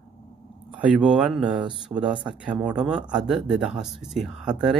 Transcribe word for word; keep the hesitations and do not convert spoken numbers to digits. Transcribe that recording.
ආයුබෝවන්, සුබ දවසක් හැමෝටම. අද දෙදහස් විසි හතරේ.